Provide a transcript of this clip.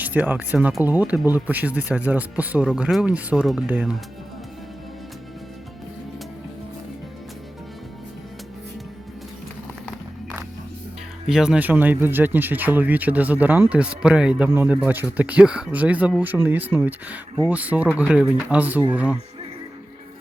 Акція на колготи були по 60, зараз по 40 гривень, 40 ден. Я знайшов найбюджетніші чоловічі дезодоранти, спрей, давно не бачив таких, вже й забув, що вони існують. По 40 гривень, Азура.